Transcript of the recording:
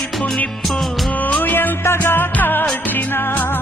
నిప్పు ఎంతగా కాల్చినా.